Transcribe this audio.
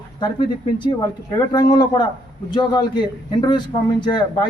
తరఫీ తెప్పించి వాళ్ళకి ప్రైవేట్ రంగంలో కూడా ఉద్యోగాలకి ఇంటర్వ్యూస్ పంపించే బాధ్యత.